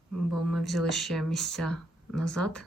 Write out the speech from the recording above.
Бо ми взяли ще місця назад.